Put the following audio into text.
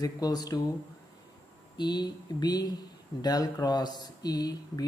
Equals to E B del cross E, B.